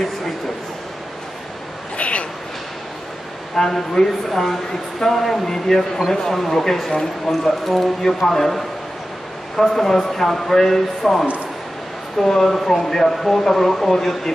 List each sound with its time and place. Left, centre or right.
2.0 s a sound: left
3.5 s a man's voice: centre
7.6 s a man's voice: centre